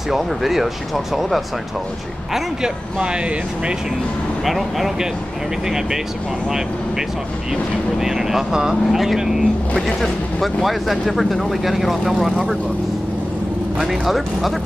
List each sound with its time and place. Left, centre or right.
0.1 s speech: centre
2.3 s speech: centre
4.5 s speech: centre
8.0 s speech: centre
13.7 s speech: centre